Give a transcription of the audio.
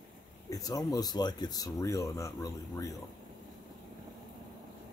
It's almost like it's surreal and not really real.